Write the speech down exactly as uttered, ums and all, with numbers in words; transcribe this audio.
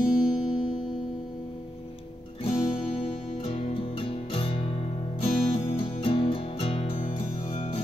(no speech)